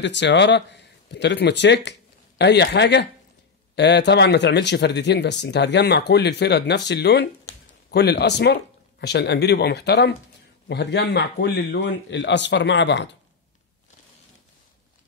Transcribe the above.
سيارة، بطارية موتوسيكل، اي حاجة. طبعا ما تعملش فردتين بس، انت هتجمع كل الفرد نفس اللون، كل الأسمر عشان الامبير يبقى محترم، وهتجمع كل اللون الأصفر مع بعضه.